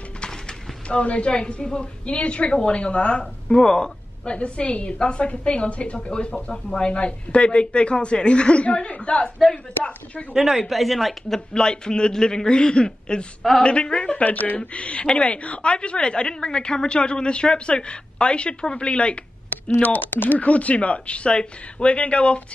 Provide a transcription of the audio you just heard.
Oh no, don't, because people, you need a trigger warning on that. What? Like the sea, that's like a thing on TikTok, it always pops up on mine, like... They can't see anything. No, no, that's, no, but that's the trigger warning. No, no, but as in like the light from the living room is living room? Bedroom. Anyway, I've just realised I didn't bring my camera charger on this trip, so I should probably like not record too much. So we're gonna go off